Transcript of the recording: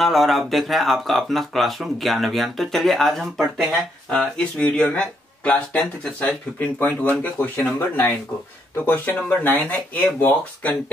और आप देख रहे हैं आपका अपना क्लासरूम ज्ञान अभियान। तो चलिए आज हम पढ़ते हैं इस वीडियो में class 10th exercise 15.1 के क्वेश्चन नंबर 9 को। तो क्वेश्चन नंबर 9 है, ए बॉक्स।